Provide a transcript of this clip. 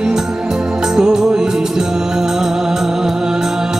कोई जाना।